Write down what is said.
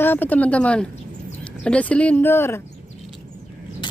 Apa teman-teman? Ada silinder.